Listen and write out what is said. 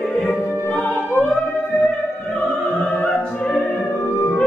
Ma poi mi piace.